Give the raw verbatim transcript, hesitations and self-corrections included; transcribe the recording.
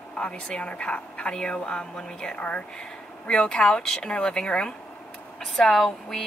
Obviously on our pat patio um, when we get our real couch in our living room. So we